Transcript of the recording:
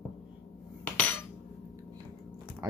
I